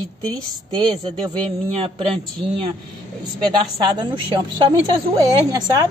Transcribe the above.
De tristeza de eu ver minha plantinha espedaçada no chão, principalmente as huernia, sabe?